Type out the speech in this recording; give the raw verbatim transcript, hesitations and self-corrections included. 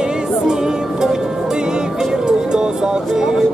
Пісні, будь ти вірний до загину.